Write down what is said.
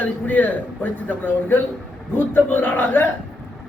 கூடிய புரட்சி தமிழர் அவர்கள் 150 நாளாக.